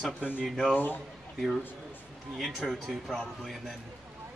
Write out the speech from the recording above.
Something you know the intro to probably, and then.